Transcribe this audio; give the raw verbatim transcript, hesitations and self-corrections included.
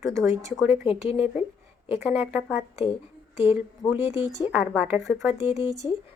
একটু ধৈর্য করে ফেটিয়ে নেবেন। এখানে একটা পাত্রে তেল বুলিয়ে দিয়েছি আর বাটার পেপার দিয়ে দিয়েছি।